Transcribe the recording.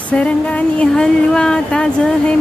सरंगानी हलवा ताज है.